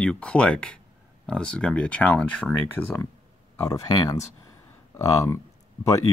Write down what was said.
You click. Now this is going to be a challenge for me because I'm out of hands. But you